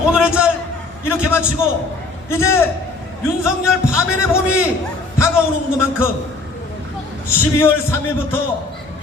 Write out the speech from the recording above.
오늘의 짤 이렇게 마치고 이제 윤석열 파면의 봄이 다가오는 것만큼 12월 3일부터.